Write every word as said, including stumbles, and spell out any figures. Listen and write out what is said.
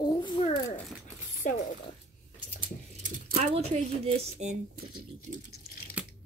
Over. So over. I will trade you this in.